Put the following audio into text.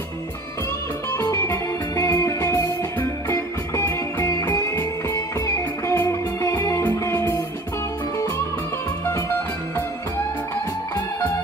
(no speech)